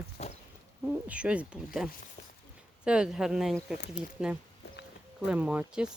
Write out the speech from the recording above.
Ну, щось буде. Це ось гарненько квітне клематіс.